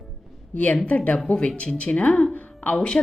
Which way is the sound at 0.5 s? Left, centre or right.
Left.